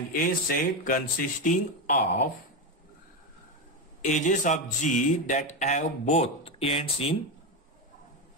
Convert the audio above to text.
A set consisting of edges of G that have both ends in.